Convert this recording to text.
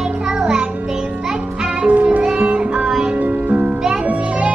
Collect things like ashes and art.